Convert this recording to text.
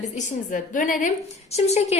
Biz işimize dönelim. Şimdi şeker.